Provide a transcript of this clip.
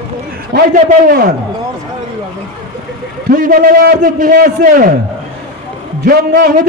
Айда, балбан. Туй балаларды бугасы. Жоңгахы.